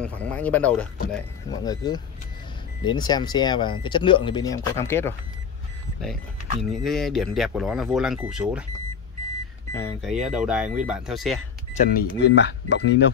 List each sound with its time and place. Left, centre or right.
0.0 s speech: centre
6.6 s speech: centre
9.8 s speech: centre
11.7 s speech: left